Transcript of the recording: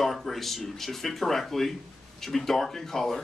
Dark gray suit. Should fit correctly, should be dark in color.